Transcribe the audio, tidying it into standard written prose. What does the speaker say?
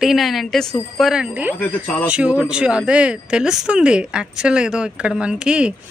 9 అంటే సూపర్ అండి. క్లాత్ అయితే చాలా స్మూత్ చూడొచ్చు, అదే తెలుస్తుంది యాక్చువల్. ఏదో ఇక్కడ మనకి.